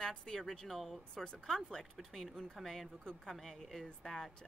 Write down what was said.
That's the original source of conflict between Un-Kame and Vukub-Kame, is that